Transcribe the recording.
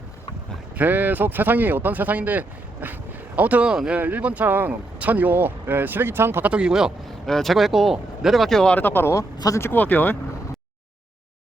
계속 세상이 어떤 세상인데 아무튼 예, 1번 창 1002호, 예, 실외기창 바깥쪽이고요. 예, 제거했고 내려갈게요. 아래 탑바로 사진 찍고 갈게요.